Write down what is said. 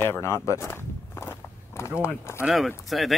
Have or not, but we're going. I know, but they